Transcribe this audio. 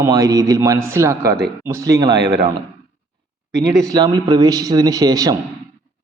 രീതിയിൽ മനസ്സിലാക്കാതെ മുസ്ലിങ്ങളായവരാണ്. പിന്നീട് ഇസ്ലാമിൽ പ്രവേശിച്ചതിന് ശേഷം.